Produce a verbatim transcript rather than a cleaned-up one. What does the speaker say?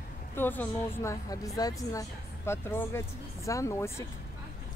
Тоже нужно обязательно потрогать за носик.